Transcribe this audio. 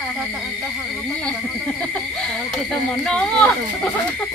Thì tao muốn nó.